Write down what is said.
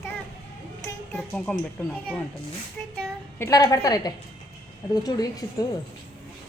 ఇప్పుడు కుంకుమ పెట్టు నాకు అంటుంది. ఇట్లా పెడతారైతే అదిగో చూడు వీక్షిత్తు.